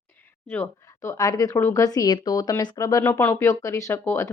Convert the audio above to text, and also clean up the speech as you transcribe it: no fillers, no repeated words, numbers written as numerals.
જો, તો આ રીતે થોડું ઘસીએ તો તમે સ્ક્રબરનો પણ ઉપયોગ કરી શકો અથવા.